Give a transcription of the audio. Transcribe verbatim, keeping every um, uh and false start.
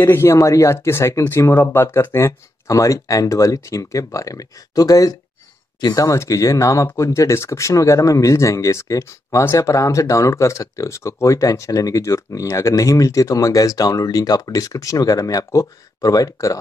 ये रही हमारी आज की सेकंड थीम और अब बात करते हैं हमारी एंड वाली थीम के बारे में। तो गाइज चिंता मत कीजिए, नाम आपको नीचे डिस्क्रिप्शन वगैरह में मिल जाएंगे इसके, वहाँ से आप आराम से डाउनलोड कर सकते हो इसको, कोई टेंशन लेने की जरूरत नहीं है। अगर नहीं मिलती है तो मैं guys download link आपको डिस्क्रिप्शन वगैरह में आपको प्रोवाइड करा।